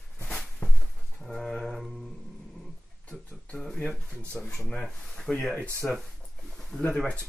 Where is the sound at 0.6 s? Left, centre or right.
Left.